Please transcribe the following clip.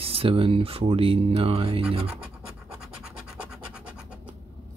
7:49.